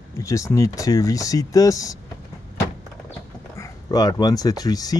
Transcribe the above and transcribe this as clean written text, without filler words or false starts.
You just need to reseat this. Right, once it's reseated,